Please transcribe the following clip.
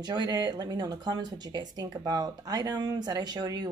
Enjoyed it. Let me know in the comments what you guys think about the items that I showed you.